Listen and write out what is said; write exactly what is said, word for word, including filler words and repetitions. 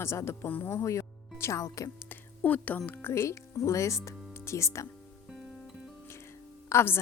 За допомогою чалки у тонкий лист тіста. А